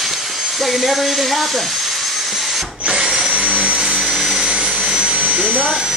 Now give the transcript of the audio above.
It's like it never even happened. See that?